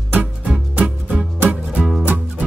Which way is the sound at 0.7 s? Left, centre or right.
Right.